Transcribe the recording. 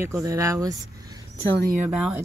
Vehicle that I was telling you about.